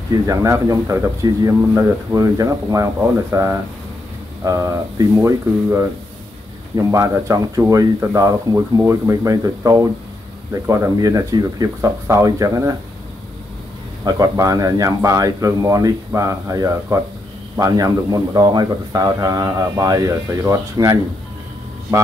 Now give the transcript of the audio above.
ជាយ៉ាងណាខ្ញុំត្រូវតែព្យាយាមនៅតែធ្វើអញ្ចឹងពុកម៉ែបងប្អូនដោយសារទី1គឺខ្ញុំបាទចង់ជួយទៅដល់ក្មួយៗក្មេងៗតូចៗដែលគាត់តែមានជីវភាពខ្សត់ខ្សោយអញ្ចឹងណាហើយគាត់បានញ៉ាំបាយភ្លើងមាន់នេះបាទហើយគាត់បានញ៉ាំលើកមុនម្ដងហើយគាត់សរសើរថាបាយស្រីរតឆ្ងាញ់។